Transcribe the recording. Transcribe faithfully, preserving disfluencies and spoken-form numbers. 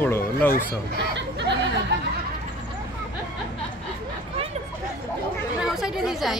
বড় লাউসা। আমরা ও সাইডে দিয়ে যাই।